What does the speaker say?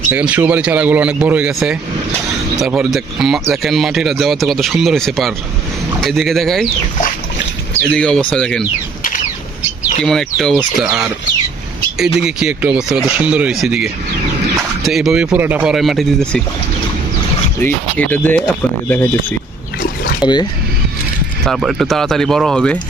দেখেন সুপারি চারাগুলো অনেক বড় হয়ে গেছে। তারপর দেখেন মাটিটা দেওয়াতে কত সুন্দর হয়েছে পার। এদিকে দেখাই, এদিকে অবস্থা দেখেন কেমন একটা অবস্থা, আর এদিকে কি একটা অবস্থা, কত সুন্দর হয়েছে এদিকে। তো এইভাবে পুরোটা পাড়ায় মাটি দিতেছি। এটা দিয়ে আপনাদেরকে দেখাইতেছি হবে, তারপর একটু তাড়াতাড়ি বড় হবে।